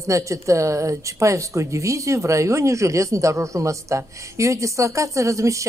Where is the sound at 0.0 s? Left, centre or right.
Right.